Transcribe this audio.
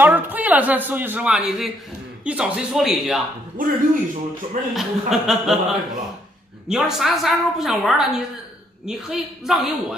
要是退了，这说句实话，你找谁说理去啊？我这留一手，专门给你给我看看，老板别说了。你要是啥时候不想玩了，你可以让给我。